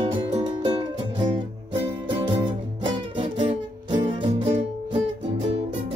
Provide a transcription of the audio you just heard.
(no speech)